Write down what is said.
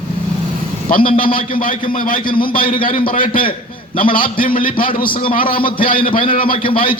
12-ാം വാക്യം വായിക്കുന്നതിന് മുമ്പായി ഒരു കാര്യം പറയട്ടെ. നമ്മൾ ആദ്യം വെളിപ്പാട് പുസ്തകം 6-ാം അധ്യായം 17-ാം വാക്യം വായിച്ചു.